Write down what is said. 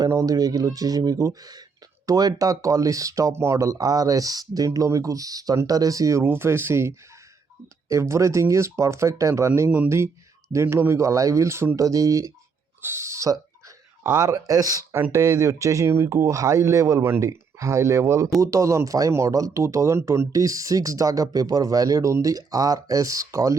పైన ఉంది. వెహికల్ వచ్చేసి మీకు Toyota Qualis top model RS. దీంట్లో మీకు center AC, roof AC, everything is perfect and running ఉంది. దీంట్లో మీకు అలాయ్ వీల్స్ ఉంటుంది. ఆర్ఎస్ అంటే ఇది వచ్చేసి మీకు హై లెవెల్ బండి, high level. 2005 model, 2026 దాకా పేపర్ వ్యాలిడ్ ఉంది. ఆర్ఎస్ కాలి.